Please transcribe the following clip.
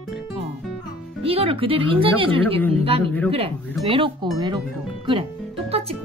이거를 그대로 인정해주는 게 공감이지. 그래. 외롭고, 외롭고. 그래. 똑같이.